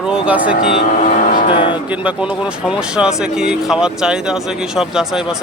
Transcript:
রোগ আছে কি, কিংবা কোনো কোনো সমস্যা আছে কি, খাওয়ার চাহিদা আছে কি, সব যাচাই বাছাই।